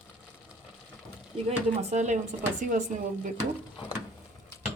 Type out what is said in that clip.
ಈಗ ಇದು ಮಸಾಲೆ ಒಂದು ಸ್ವಲ್ಪ ಹಸಿ ವಾಸನೆ ಹೋಗಬೇಕು.